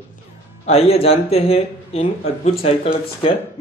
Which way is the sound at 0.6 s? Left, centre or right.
Left.